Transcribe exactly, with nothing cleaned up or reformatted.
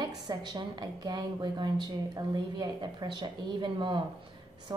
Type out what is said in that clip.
Next section, again, we're going to alleviate the pressure even more. So